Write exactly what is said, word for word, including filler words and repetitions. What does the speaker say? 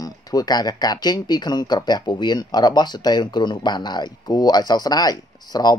ធ្វើការវះកាត់ចេញពីក្នុងក្រពះពោះវៀនរបស់ស្ត្រីរងគ្រោះនោះបានឡើយ។ គួរឲ្យសោកស្ដាយ ស្រប